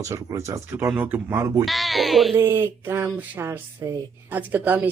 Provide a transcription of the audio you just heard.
অত্যাচার করেছে, আজকে তো আমি ওকে মারবই। ওরে কাম সারছে, আজকে তো আমি।